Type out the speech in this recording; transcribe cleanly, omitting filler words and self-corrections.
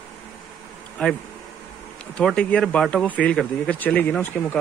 I thought कि यार बाटा को फेल कर देगी अगर चलेगी ना उसके मुकाबले।